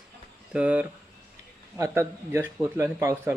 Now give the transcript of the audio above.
तर आता जस्ट पोचलो आणि पाऊस चालू.